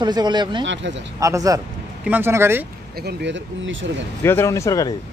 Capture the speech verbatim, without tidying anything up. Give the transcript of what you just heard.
চলিছে ক'লে আপুনি? আঠ হাজাৰ। আঠ হাজাৰ। কিমান চনৰ গাড়ী? এখন দুহেজাৰ ঊনৈছৰ গাড়ী। দুহেজাৰ ঊনৈছৰ গাড়ী।